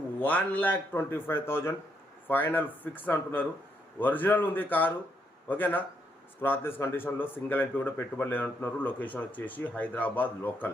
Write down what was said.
1,25,000 final fix అంటున్నారు. Original ఉంది car, ఓకేనా? స్క్రాచ్లెస్ కండిషన్లో, సింగిల్ ఎన్పి కూడా పెట్టుబడి లేదంటున్నారు. లొకేషన్ వచ్చేసి హైదరాబాద్ లోకల్.